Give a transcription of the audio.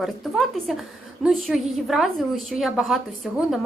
Користуватися. Ну, що її вразило, що я багато всього.